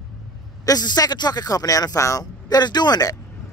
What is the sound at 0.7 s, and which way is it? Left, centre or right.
Speech, left.